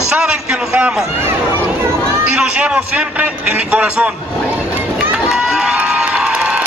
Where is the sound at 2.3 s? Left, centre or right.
Centre.